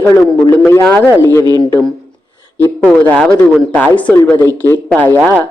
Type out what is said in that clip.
முழுமையாக அழிய வேண்டும். இப்போதாவது உன் தாய் சொல்வதை கேட்பாயா?